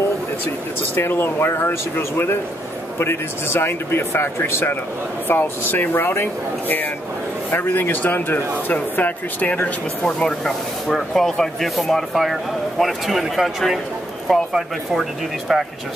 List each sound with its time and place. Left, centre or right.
0.9 s speech: left
10.0 s speech: centre